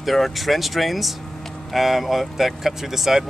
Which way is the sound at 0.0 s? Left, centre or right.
Centre.